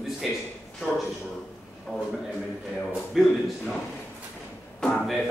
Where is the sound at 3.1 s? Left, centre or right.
Centre.